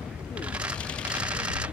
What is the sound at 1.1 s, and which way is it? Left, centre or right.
Typewriter, right.